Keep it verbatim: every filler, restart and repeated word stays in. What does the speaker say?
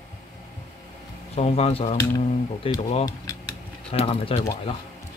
裝翻上部機度咯，睇下係咪真係壞啦。